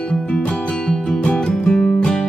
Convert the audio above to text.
(no speech)